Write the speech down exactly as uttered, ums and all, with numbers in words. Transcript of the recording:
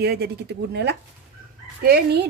Jadi kita gunalah. Okey, ni.